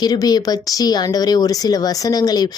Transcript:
கிருபையை பற்றி ஆண்டவரே ஒரு சில வசனங்களை.